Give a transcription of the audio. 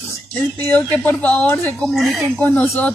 Les pido que por favor se comuniquen con nosotros.